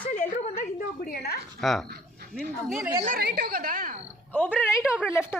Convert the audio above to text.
ಎಲ್ಲರೂ ಬಂದಾಗ ಹಿಂದೆ ಹೋಗ್ಬಿಡಿ ಅಣ್ಣ. ಹಾಂ. ನೀನು ಎಲ್ಲ ರೈಟ್ ಹೋಗೋದಾ? ಒಬ್ರು ರೈಟ್, ಒಬ್ರು ಲೆಫ್ಟ್.